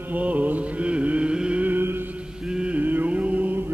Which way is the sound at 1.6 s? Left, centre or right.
Right.